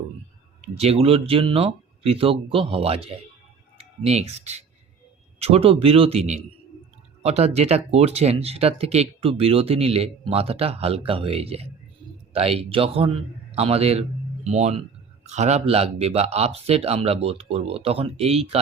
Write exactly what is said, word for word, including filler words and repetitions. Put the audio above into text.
যেগুলোর জন্য কৃতজ্ঞ হওয়া যায়। নেক্সট, ছোট বিরতি নিন। অর্থাৎ যেটা করছেন সেটার থেকে একটু বিরতি নিলে মাথাটা হালকা হয়ে যায়। তাই যখন আমাদের মন খারাপ লাগবে বা আপসেট আমরা বোধ করব, তখন এই।